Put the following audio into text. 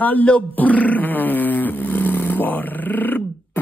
Hallo.